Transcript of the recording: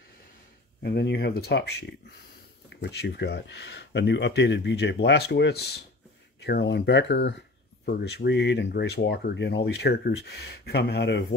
And then you have the top sheet, which you've got a new updated BJ Blazkowicz, Caroline Becker, Fergus Reed, and Grace Walker. Again, all these characters come out of